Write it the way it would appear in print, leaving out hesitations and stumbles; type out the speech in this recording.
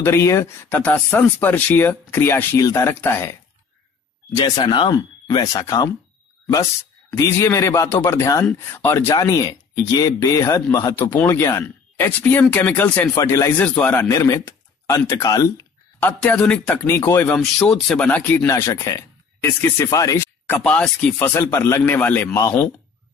उदरीय तथा संस्पर्शीय क्रियाशीलता रखता है। जैसा नाम वैसा काम। बस दीजिए मेरे बातों पर ध्यान और जानिए ये बेहद महत्वपूर्ण ज्ञान। HPM chemicals and fertilisers द्वारा निर्मित अंतकाल अत्याधुनिक तकनीकों एवं शोध से बना कीटनाशक है। इसकी सिफारिश कपास की फसल पर लगने वाले माहों,